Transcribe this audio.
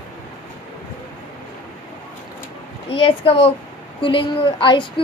ये इसका वो cooling ice cube.